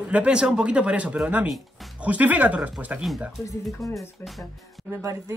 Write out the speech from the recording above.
Lo he pensado un poquito por eso, pero Nami, justifica tu respuesta, quinta. Justifico mi respuesta. Me parece